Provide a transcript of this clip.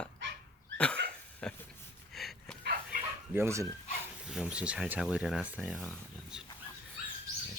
우리 염순이 잘 자고 일어났어요. 염순이.